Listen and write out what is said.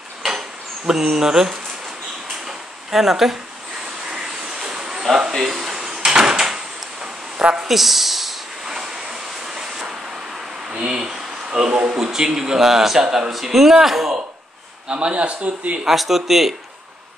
Bener ya. Enak ya. Praktis. Praktis. Nih, kalau bawa kucing juga nah, bisa taruh di sini. Nah. Oh, namanya Astuti. Astuti.